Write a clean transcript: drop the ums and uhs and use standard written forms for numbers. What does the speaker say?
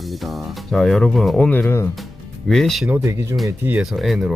합니다. 자, 여러분, 오늘은 왜 신호 대기 중에 D에서 N으로